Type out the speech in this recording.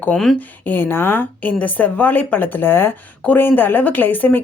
ஏன்னா இந்த செவ்வாழை பழத்தில் குறைந்த அளவு கிளைசெமிக்.